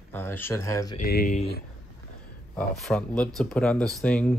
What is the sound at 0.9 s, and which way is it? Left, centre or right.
Speech, left.